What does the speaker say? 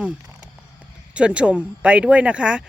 ชวนชมไปด้วยนะคะ